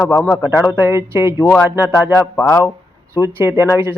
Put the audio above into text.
ભાવમાં ઘટાડો થયો છે. જુઓ આજના તાજા ભાવ શું છે તેના વિશે.